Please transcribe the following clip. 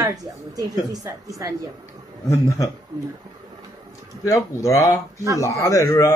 二姐夫，这是第三姐夫。嗯呐。嗯。这点骨头啊，这是拉的，是不是？